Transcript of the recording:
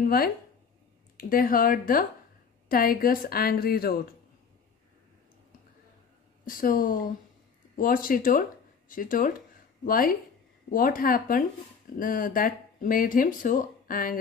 Meanwhile, they heard the tiger's angry roar. So, what she told? She told why, what happened that made him so angry.